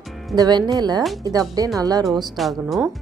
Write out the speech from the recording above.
இந்த வெண்ணெயில் இது அப்படியே நல்லா ரோஸ்ட் ஆகணும்.